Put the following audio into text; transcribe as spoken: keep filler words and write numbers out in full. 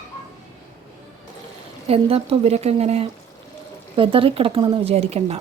എന്താ ഇപ്പോൾ ഇവരൊക്കെ ഇങ്ങനെ വെതറിക്കിടക്കണമെന്ന് വിചാരിക്കണ്ട.